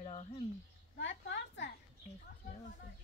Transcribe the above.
مراهم. دای پارسه. اختیار.